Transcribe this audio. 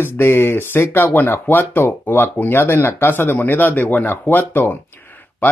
De Ceca, Guanajuato, o acuñada en la Casa de Moneda de Guanajuato.